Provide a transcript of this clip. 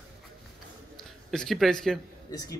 इसकी प्राइस क्या है? इसकी।